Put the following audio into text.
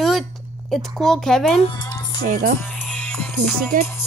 It's cool, Kevin. There you go. Can you see good?